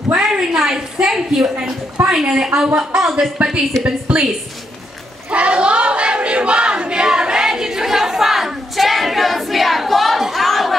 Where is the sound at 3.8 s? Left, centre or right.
Right.